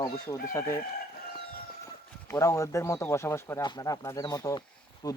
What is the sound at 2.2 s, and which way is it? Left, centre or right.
Speech, left.